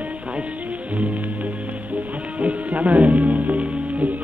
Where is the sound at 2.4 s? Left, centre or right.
Right.